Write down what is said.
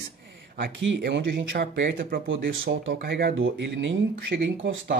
Aqui é onde a gente aperta para poder soltar o carregador. Ele nem chega a encostar.